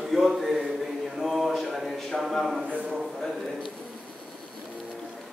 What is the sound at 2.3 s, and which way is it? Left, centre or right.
Speech, centre.